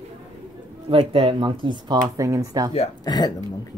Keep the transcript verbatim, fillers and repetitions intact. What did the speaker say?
Like the monkey's paw thing and stuff. Yeah. The monkey.